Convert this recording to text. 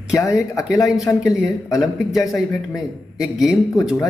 क्या एक अकेला इंसान के लिए ओलंपिक जैसा इवेंट में एक गेम को जोड़ा?